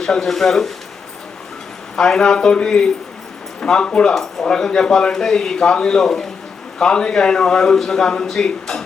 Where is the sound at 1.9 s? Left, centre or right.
Centre.